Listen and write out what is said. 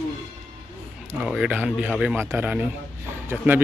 और ए डहान भी हवे माता रानी। जितना भी।